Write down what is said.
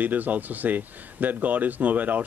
Leaders also say that God is nowhere.